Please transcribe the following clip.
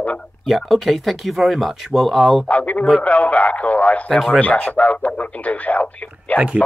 Yeah, okay, thank you very much. Well, I'll give you a bell back, all right. Thank you very much. About what we can do to help you. Yeah. Thank you.